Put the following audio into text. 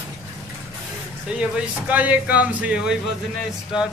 सही है भाई, इसका ये काम सही है भाई, बजने स्टार्ट।